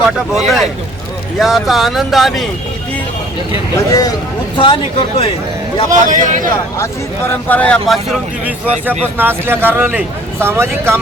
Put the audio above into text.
वाटप होत आहे. याचा आनंद आम्ही किती म्हणजे उत्साहाने करतोय या 500 रूमचा. अशीच परंपरा या 500 रूमची 20 वर्षापासून असल्या कारणाने सामाजिक काम.